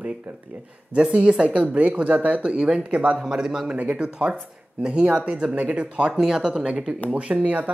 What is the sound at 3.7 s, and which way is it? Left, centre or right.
Speech, right.